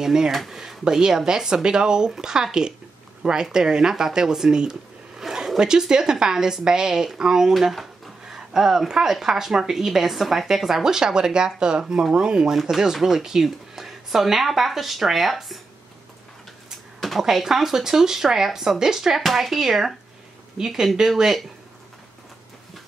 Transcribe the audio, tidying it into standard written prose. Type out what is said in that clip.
In there. But yeah, that's a big old pocket right there, and I thought that was neat. But you still can find this bag on probably Poshmark or eBay and stuff like that, because I wish I would have got the maroon one because it was really cute. So now about the straps. Okay, it comes with two straps. So this strap right here, you can do it.